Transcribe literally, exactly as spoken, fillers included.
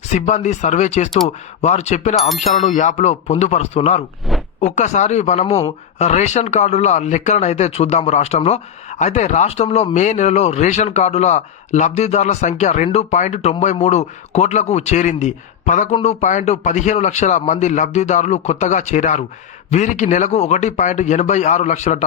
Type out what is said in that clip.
సిబ్బంది సర్వే చేస్తూ వారు చెప్పిన అంశాలను యాప్లో పొందుపరుస్తున్నారు. ఒక్కసారి మనము రేషన్ కార్డుల లెక్కలను అయితే చూద్దాము రాష్ట్రంలో. అయితే రాష్ట్రంలో మే నెలలో రేషన్ కార్డుల లబ్ధిదారుల సంఖ్య రెండు పాయింట్ తొంభై మూడు కోట్లకు చేరింది. పదకొండు పాయింట్ పదిహేను లక్షల మంది లబ్ధిదారులు కొత్తగా చేరారు. వీరికి నెలకు ఒకటి పాయింట్ ఎనభై ఆరు లక్షల.